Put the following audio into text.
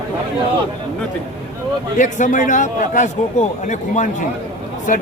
નથી. એક સમયના પ્રકાશ ગોકો અને ખુમાનસિંહ.